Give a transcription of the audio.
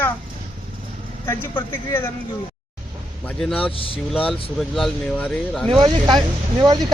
त्यांची प्रतिक्रिया जाणून घेऊया. माझे नाव शिवलाल सूरजलाल नेवारे, राहणार नेवाजी काय, नेवाजी.